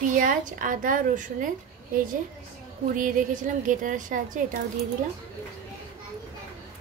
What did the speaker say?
পেঁয়াজ, আদা, রসুনের এই যে কুড়িয়ে রেখেছিলাম গেটারের সাহায্যে, এটাও দিয়ে দিলাম।